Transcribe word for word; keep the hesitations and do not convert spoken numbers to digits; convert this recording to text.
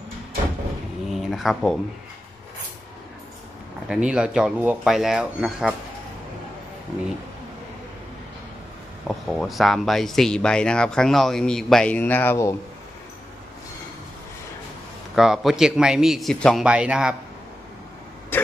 นี่นะครับผม ตอนนี้เราเจาะรูออกไปแล้วนะครับ นี่ โอ้โหสามใบสี่ใบนะครับข้างนอกยังมีอีกใบหนึ่งนะครับผม ก็โปรเจกต์ใหม่มีอีกสิบสองใบนะครับ